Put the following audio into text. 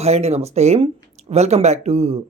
Hi అండి, నమస్తే. Welcome back to